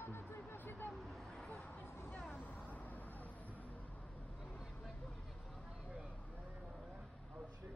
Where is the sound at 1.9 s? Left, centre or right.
Left.